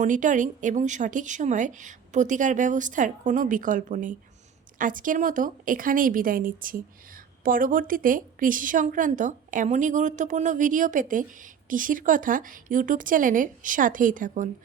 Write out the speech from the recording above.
Monitoring এবং সঠিক সময়ের প্রতিকার ব্যবস্থার কোনো বিকল্প নেই। আজকের মতো এখানেই বিদায় নিচ্ছি। পরবর্তীতে কৃষি সংক্রান্ত এমনই গুরুত্বপূর্ণ ভিডিও পেতে কৃষির কথা ইউটিউব চ্যানেলের সাথেই থাকুন।